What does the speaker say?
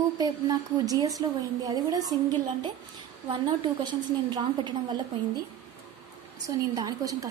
నాకు జిఎస్లో పోయింది, అది కూడా సింగిల్, అంటే 1 or 2 questions నేను రాంగ్ పెట్టడం వల్ల పోయింది. సో నేను దానికోసం.